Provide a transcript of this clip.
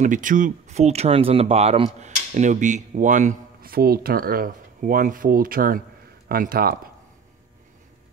Going to be two full turns on the bottom, and it'll be one full turn on top.